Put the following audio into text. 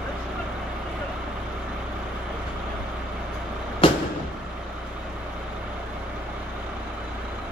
(no speech)